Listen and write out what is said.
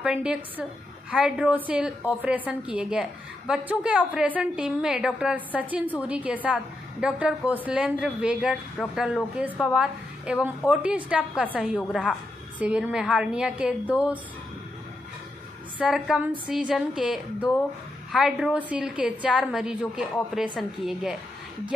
Appendix, hydrocele operation किए गए। बच्चों के ऑपरेशन टीम में डॉक्टर सचिन सूरी के साथ डॉक्टर कौशलेंद्र वेगट, डॉक्टर लोकेश पवार एवं ओटी स्टाफ का सहयोग रहा। शिविर में हार्निया के 2, सरकमसीजन के 2, हाइड्रोसील के 4 मरीजों के ऑपरेशन किए गए।